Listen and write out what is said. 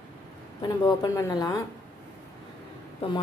இப்போ நம்ம ஓப்பன் பண்ணலாம். இப்போ.